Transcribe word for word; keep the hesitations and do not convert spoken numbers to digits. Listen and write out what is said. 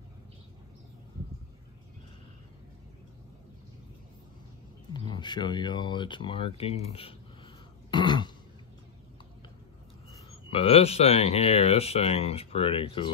I'll show you all its markings. But this thing here, this thing's pretty cool.